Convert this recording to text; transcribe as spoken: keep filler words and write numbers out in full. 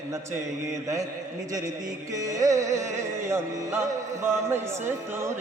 না চেয়ে দেখ নিজের দিকে, আল্লাহ বানাইছে তোরে।